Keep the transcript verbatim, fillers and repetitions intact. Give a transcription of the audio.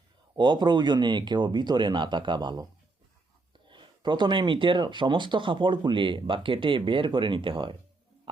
অপ্রয়োজনে কেউ ভিতরে না থাকা ভালো। প্রথমে মৃতের সমস্ত কাপড় খুলে বা কেটে বের করে নিতে হয়।